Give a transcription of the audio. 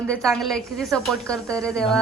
ते चांगलं आहे, किती सपोर्ट करतोय रे देवा.